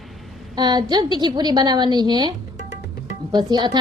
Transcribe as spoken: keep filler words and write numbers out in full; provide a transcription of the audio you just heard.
જો તીખી પૂરી બનાવવાની હે. પછી.